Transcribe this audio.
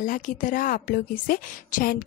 की तरह आप लोग इसे चैंट।